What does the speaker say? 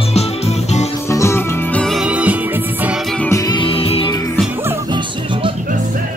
It's the 70s. Well, this is what the